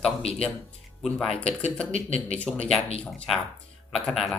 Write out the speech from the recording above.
ต้องมีเรื่องวุ่นวายเกิดขึ้นสักนิดหนึ่งในช่วงระยะนี้ของชาวลัคนารา